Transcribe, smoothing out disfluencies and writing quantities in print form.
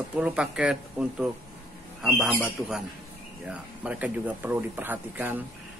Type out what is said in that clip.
10 paket untuk hamba-hamba Tuhan. Ya, mereka juga perlu diperhatikan.